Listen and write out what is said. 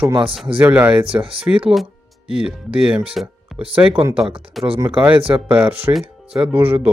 У нас з'являється світло, і дивимося. Ось цей контакт розмикається перший, це дуже добре.